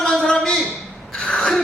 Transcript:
한 사람이 큰